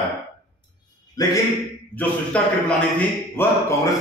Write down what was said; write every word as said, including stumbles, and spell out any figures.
लेकिन जो सुचेता कृपलानी थी वह कांग्रेस।